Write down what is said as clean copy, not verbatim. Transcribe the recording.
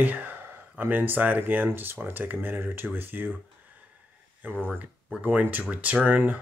I'm inside again. Just want to take a minute or two with you. And we're going to return